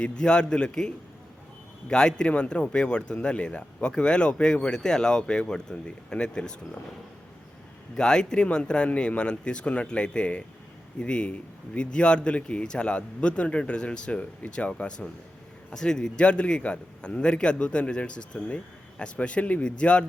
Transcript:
విద్యార్థులకి గాయత్రి మంత్రం ఉపయోగపడుతుందా లేదా, ఒకవేళ ఉపయోగపడితే ఎలా ఉపయోగపడుతుంది అనేది తెలుసుకుందాం మనం. గాయత్రి మంత్రాన్ని మనం తీసుకున్నట్లయితే ఇది విద్యార్థులకి చాలా అద్భుతమైనటువంటి రిజల్ట్స్ ఇచ్చే అవకాశం ఉంది. అసలు ఇది విద్యార్థులకి కాదు, అందరికీ అద్భుతమైన రిజల్ట్స్ ఇస్తుంది. ఎస్పెషల్లీ విద్యార్థులు.